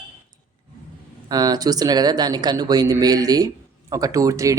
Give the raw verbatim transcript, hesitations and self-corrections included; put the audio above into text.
చూస్తున్నారు కదా, దాన్ని కన్ను పోయింది మేల్ది. ఒక టూ త్రీ.